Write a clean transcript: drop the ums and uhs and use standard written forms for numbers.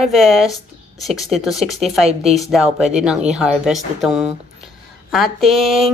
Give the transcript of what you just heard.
Harvest, 60 to 65 days daw, pwede nang i-harvest itong ating